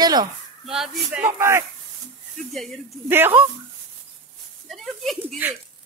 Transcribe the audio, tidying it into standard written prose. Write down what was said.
चलो। भाभी बैठ, रुक जाइए, रुक जाइए। देखो। अरे रुकिए, गिरे।